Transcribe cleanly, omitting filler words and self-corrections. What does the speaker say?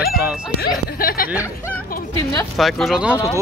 Je pense, c'est ça. T'es neuf. Fait qu'aujourd'hui, on se retrouve.